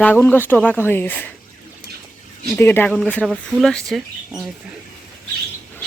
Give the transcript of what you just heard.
Dragon গাছটাও বাঁকা হয়ে গেছে। এদিকে ড্রাগন গাছের আবার ফুল আসছে।